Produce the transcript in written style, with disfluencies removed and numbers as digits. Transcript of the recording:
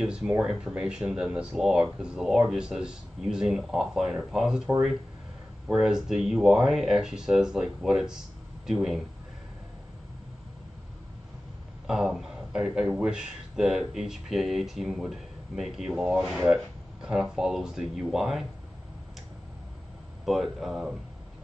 Gives more information than this log, because the log just says using offline repository, whereas the UI actually says like what it's doing. I wish that HPIA team would make a log that kind of follows the UI, but